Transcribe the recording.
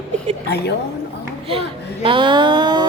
Ayun, oh. Ah.